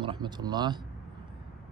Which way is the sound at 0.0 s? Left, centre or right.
Centre.